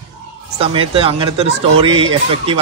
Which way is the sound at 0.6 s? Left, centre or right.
Centre.